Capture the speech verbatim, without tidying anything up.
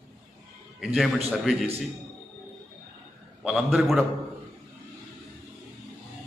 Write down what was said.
Enjoyment survey చేసి వాళ్ళందరూ కూడా.